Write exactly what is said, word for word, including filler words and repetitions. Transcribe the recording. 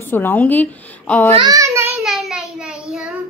सुलाऊंगी। और हाँ, नहीं नहीं नहीं नहीं, हम।